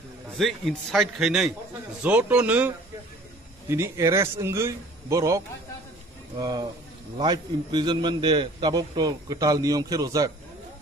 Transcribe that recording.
Je incite khainai jotono tini arrest wngwi borok life imprisonment de tabok to kwtal niyom khe rojak.